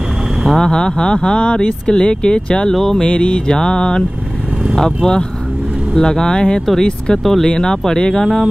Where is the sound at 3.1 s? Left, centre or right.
Left.